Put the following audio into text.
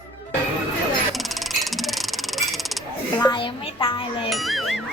ปลายังไม่ตายเลย